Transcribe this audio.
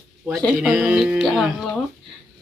Ua tsi na.